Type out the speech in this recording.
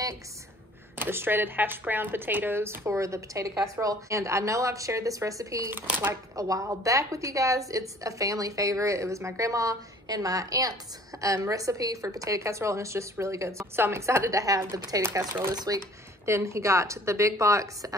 Mix, the shredded hashbrown potatoes for the potato casserole. And I know I've shared this recipe like a while back with you guys. It's a family favorite. It was my grandma and my aunt's recipe for potato casserole, and it's just really good. So I'm excited to have the potato casserole this week. Then he got the big box